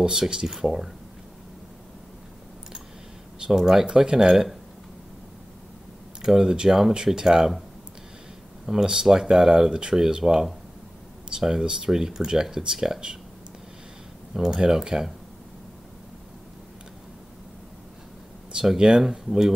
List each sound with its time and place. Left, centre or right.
0.0 s speech: centre
3.4 s speech: centre
3.8 s speech: right
4.3 s speech: centre
6.2 s speech: centre
8.6 s speech: centre
14.3 s speech: centre
18.8 s speech: centre